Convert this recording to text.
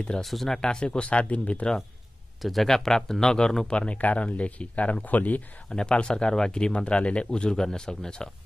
सूचना टाँसेको 7 दिनभित्र त्यो जग्गा प्राप्त नगर्नुपर्ने कारण लेखी कारण खोली नेपाल सरकार वा गृह मन्त्रालयले उजुर गर्न सक्नेछ।